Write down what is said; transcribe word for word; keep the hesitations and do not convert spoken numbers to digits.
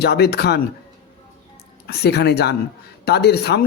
জাবেদ খান সেখানে যান। তাদের সামনে।